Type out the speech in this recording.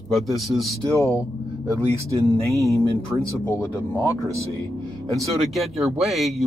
But this is still, at least in name, in principle, a democracy. And so to get your way, you